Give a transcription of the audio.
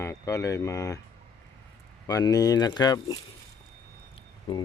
ก็เลยมา วันนี้นะครับ